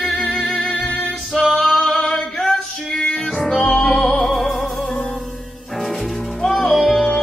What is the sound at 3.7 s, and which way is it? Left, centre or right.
Music, centre.